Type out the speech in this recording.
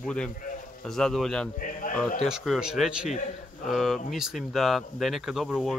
Budem zadovoljan, teško je još reći. Mislim da je nekad dobro u